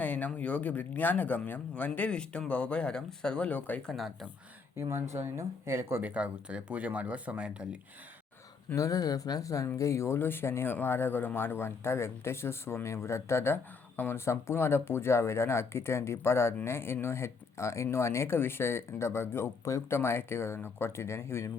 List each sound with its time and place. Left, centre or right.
0.0 s speech: centre
3.9 s speech: centre
4.8 s speech: right
6.0 s speech: centre
8.7 s speech: left